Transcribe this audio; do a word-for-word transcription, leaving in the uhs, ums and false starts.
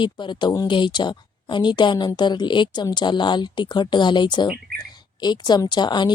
परतवून घ्यायच्या आणि त्यानंतर एक चमचा लाल तिखट घालायचं, एक चमचा आणि.